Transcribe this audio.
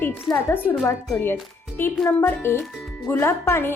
टिप्सला आता सुरुवात करूयात. टीप नंबर 1, गुलाब पाणी.